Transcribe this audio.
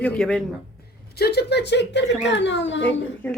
Yok ya ben. Çocukla çektir bir tane, Allah Allah. Gel.